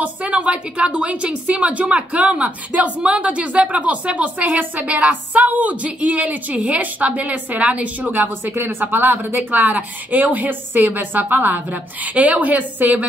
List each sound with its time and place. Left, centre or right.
0.0 s a woman's voice: right
8.1 s speech: right